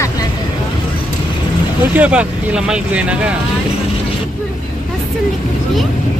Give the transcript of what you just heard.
Okay బా, ఇలా మళ్ళీ పోయినాక. వస్తుంది ఇక్కడికి.